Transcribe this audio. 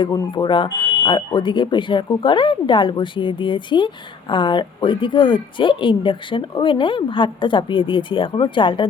বেগুন পোড়া। আর ওদিকে প্রেশার কুকারে ডাল বসিয়ে দিয়েছি, আর ওইদিকে হচ্ছে ইন্ডাকশান ওভেনে ভাতটা চাপিয়ে দিয়েছি। এখনও চালটা।